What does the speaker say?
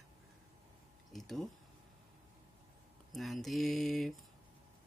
Itu nanti.